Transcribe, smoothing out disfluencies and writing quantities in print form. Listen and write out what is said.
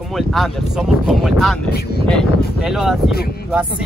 Como el under, somos como el under. Ey, él lo así, yo así.